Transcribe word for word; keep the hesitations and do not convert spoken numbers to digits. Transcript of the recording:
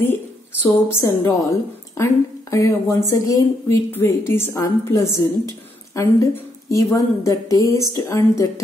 The soaps and all, and uh, once again it, it is unpleasant, and even the taste and the